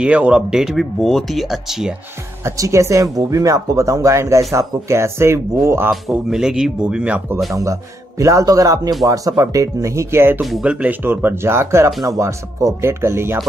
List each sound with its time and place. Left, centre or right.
0.0 s speech: centre
0.5 s speech: centre
1.0 s speech: centre
2.5 s speech: right
5.9 s speech: centre
7.5 s speech: right
10.6 s speech: right
11.0 s speech: right
12.0 s speech: right
12.8 s speech: right